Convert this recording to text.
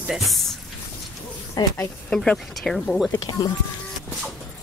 This. I'm really terrible with the camera.